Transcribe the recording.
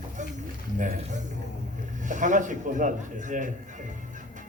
네. 하나씩 골라주세요. 예.